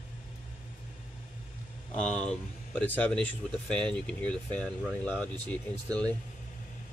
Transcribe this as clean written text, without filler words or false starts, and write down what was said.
But it's having issues with the fan. You can hear the fan running loud. You see it instantly.